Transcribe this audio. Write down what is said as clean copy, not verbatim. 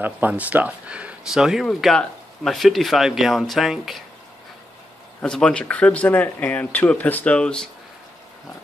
Fun stuff. So here we've got my 55-gallon tank. Has a bunch of cribs in it and two apistos.